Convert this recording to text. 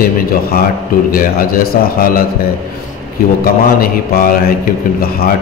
में जो हाथ टूट गया। आज ऐसा हालत है कि वो कमा नहीं पा रहा है क्योंकि उनका हाथ।